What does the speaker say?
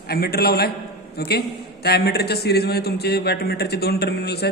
Ammeter लावलाय. Okay, त्या ॲमीटरच्या सिरीजमध्ये तुमचे वॅटमीटरचे दोन टर्मिनल्स आहेत.